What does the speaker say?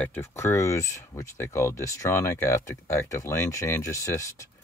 Active cruise, which they call Distronic, active lane change assist.